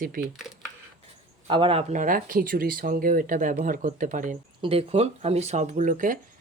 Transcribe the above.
Recipe. আবার আপনারা খিচুড়ির সঙ্গেও এটা ব্যবহার করতে পারেন। দেখুন, আমি সবগুলোকে